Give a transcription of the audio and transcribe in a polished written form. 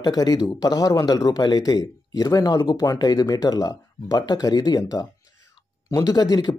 ఖరీదు 1600 రూపాయలైతే 24.5 మీటర్ల బట్ట ఖరీదు ఎంత? ముందుగా దీనికి